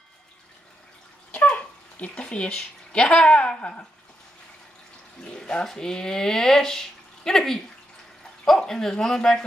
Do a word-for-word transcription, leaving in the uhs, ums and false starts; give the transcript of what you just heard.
Get the fish. Yeah. Get the fish. Get a fish. Oh, and there's one back there.